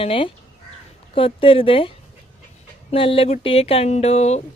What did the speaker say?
ആണേ, കൊത്തരുതേ. നല്ല കുട്ടിയെ കണ്ടു.